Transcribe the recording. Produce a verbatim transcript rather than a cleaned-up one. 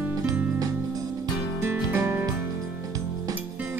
(no speech)